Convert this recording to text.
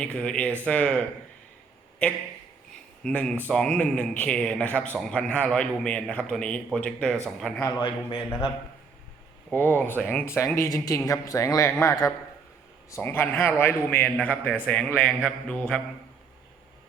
นี่คือ Acer X 1211K นะครับ 2,500 ลูเมนนะครับ ตัวนี้โปรเจคเตอร์ 2,500 ลูเมนนะครับ โอ้แสงดีจริง ๆ ครับ แสงแรงมากครับ 2,500 ลูเมนนะครับ แต่แสงแรงครับดูครับ